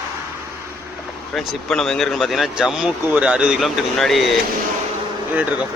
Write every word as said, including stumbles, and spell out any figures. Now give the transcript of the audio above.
Friends, இப்போ நம்ம எங்கே இருக்குன்னு பார்த்தீங்கன்னா ஜம்முக்கு ஒரு அறுபது கிலோமீட்டருக்கு முன்னாடி நின்றுட்டு இருக்கோம்.